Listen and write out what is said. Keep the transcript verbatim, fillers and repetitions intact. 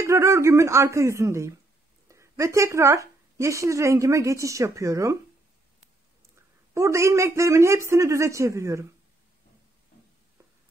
Tekrar örgümün arka yüzündeyim. Ve tekrar yeşil rengime geçiş yapıyorum. Burada ilmeklerimin hepsini düze çeviriyorum.